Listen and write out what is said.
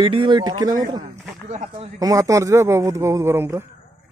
ଏଇଠି ଭାଇ ଟିକେ ନା ମାତ୍ର। ହଁ, ମୁଁ ହାତ ମାରିଛି, ବହୁତ ବହୁତ ଗରମ ପୁରା।